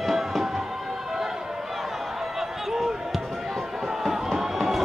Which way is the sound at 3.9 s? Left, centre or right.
Centre.